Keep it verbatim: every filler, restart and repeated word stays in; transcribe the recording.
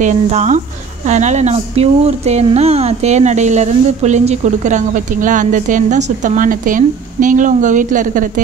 தேன் தான். அதனால் நமக்கு பியூர் தேன்னா தேனடையிலேருந்து புழிஞ்சி கொடுக்குறாங்க பார்த்தீங்களா, அந்த தேன் தான் சுத்தமான தேன். நீங்களும் உங்கள் வீட்டில் இருக்கிற தேன்.